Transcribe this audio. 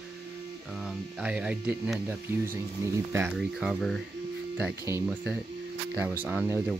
I didn't end up using the battery cover that came with it that was on there. There